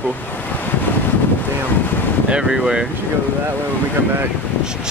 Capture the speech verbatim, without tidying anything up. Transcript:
Damn. Everywhere. We should go that way when we come back.